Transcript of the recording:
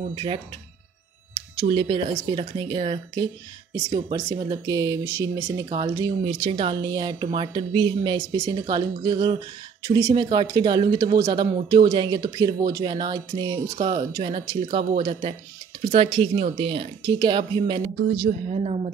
Direct चूल्हे पे इस पर रख के इसके ऊपर से मतलब कि मशीन में से निकाल रही हूँ। मिर्चें डालनी है, टमाटर भी मैं इस पे से निकालूँगी, क्योंकि अगर छुरी से मैं काट के डालूँगी तो वो ज़्यादा मोटे हो जाएंगे, तो फिर वो जो है ना इतने उसका जो है ना छिलका वो हो जाता है, तो फिर ज़्यादा ठीक नहीं होते हैं। ठीक है, अभी मैंने जो है ना।